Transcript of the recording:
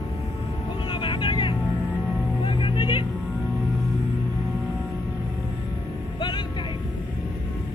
Không được nào phải đây kìa. Cắn đi chứ. Về đây chạy.